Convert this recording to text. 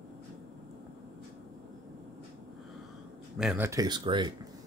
Man, that tastes great.